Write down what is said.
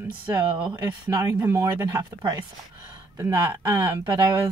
So if not even more than half the price than that. But I was